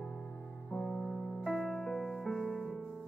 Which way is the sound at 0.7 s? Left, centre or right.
Left.